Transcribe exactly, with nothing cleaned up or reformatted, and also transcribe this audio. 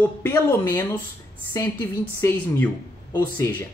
Pelo menos cento e vinte e seis mil, ou seja,